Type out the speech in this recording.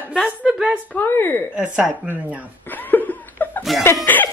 That's the best part. It's like, no. Yeah.